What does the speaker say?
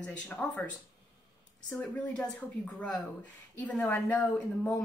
Offers. So it really does help you grow, even though I know in the moment